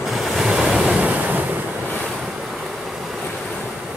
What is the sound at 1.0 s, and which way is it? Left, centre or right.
Waves, right.